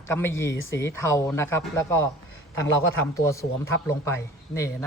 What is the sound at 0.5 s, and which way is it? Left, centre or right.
Speech, left.